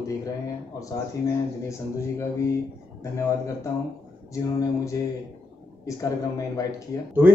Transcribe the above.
देख रहे हैं। और साथ ही मैं दिनेश संधू जी का भी धन्यवाद करता हूं, जिन्होंने मुझे इस कार्यक्रम में इनवाइट किया। तो।